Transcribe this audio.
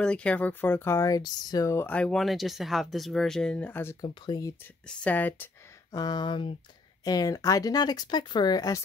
Really care for photocards, so I wanted just to have this version as a complete set. And I did not expect for